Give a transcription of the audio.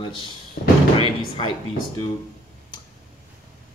Much 90s hype beast dude.